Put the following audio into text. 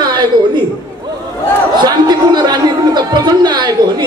आएको हो नि, शान्तिपूर्ण राजनीतिमा त प्रचण्ड आएको हो नि।